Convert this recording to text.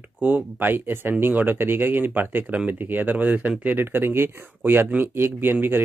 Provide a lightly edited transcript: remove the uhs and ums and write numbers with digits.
को by ascending order करिएगा, यानी बढ़ते क्रम में दिखे। Otherwise recently edit करेंगे, कोई आदमी एक BNB का।